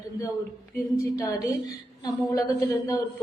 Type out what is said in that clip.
இருந்து அவர் பிரிஞ்சிட்டாரு. நம்ம உலகத்துலேருந்து அவர்.